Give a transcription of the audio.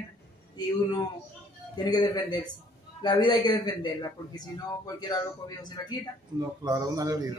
Y uno tiene que defenderse. La vida hay que defenderla, porque si no, cualquiera loco viejo se la quita. No, claro, una realidad.